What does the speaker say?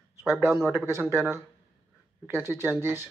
Swipe down notification panel, you can see changes.